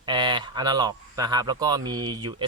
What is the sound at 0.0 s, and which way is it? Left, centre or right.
Speech, centre.